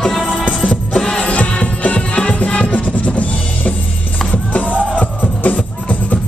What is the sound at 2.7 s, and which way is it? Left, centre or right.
Music, left.